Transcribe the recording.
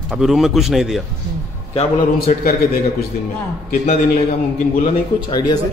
अभी रूम में कुछ नहीं दिया, क्या बोला? रूम सेट करके देगा कुछ दिन में। हाँ। कितना दिन लेगा मुमकिन बोला नहीं कुछ आइडिया से?